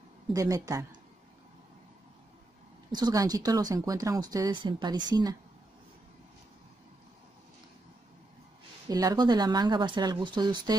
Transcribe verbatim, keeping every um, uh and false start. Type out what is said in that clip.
De metal. Esos ganchitos los encuentran ustedes en Parisina. El largo de la manga va a ser al gusto de ustedes.